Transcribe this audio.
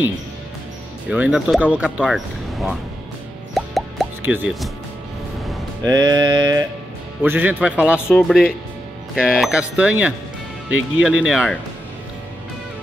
Eu ainda tô com a boca torta, ó. Esquisito. Hoje a gente vai falar sobre castanha e guia linear.